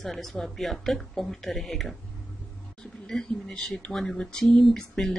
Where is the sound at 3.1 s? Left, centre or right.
Centre.